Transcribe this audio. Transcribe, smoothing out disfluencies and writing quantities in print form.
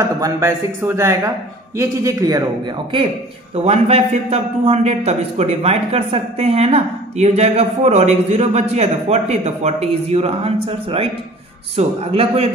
तो 1/6 हो जाएगा। ये चीजें क्लियर हो गया। ओके, तो 1/5 ऑफ 200, तब इसको डिवाइड कर सकते हैं ना, तो ये हो जाएगा 4 और एक 0 बच गया तो 40, तो 40 is your answer, right. So अगला कोई।